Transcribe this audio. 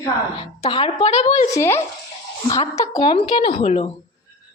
তারপরে বলছে ভাতটা কম কেন হলো?